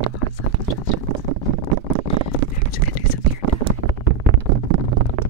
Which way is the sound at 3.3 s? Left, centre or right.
Right.